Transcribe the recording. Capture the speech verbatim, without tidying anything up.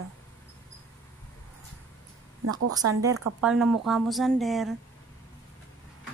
Naku, Sander, kapal na mukha mo, Sander.